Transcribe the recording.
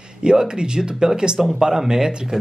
E eu acredito, pela questão paramétrica